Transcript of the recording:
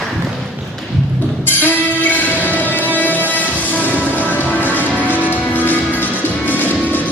(no speech)